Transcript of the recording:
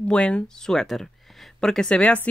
buen suéter, porque se ve así.